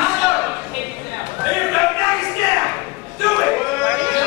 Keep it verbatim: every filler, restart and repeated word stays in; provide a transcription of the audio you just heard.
There you go, knock us down! Do it!